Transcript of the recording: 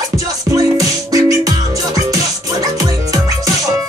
Just plain. Just plain terror.